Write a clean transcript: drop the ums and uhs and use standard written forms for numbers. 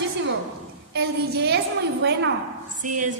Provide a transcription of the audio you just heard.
Muchísimo. El DJ es muy bueno. Sí, es.